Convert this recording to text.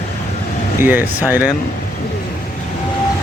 Siren.